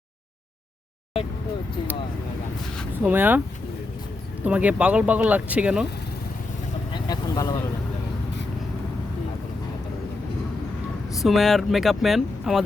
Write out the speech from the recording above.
সোমায়া, তোমাকে পাগল পাগল লাগছে কেন? এখন ভালো ভালো লাগবে। সুমায়ার মেকআপ ম্যান আমাদের।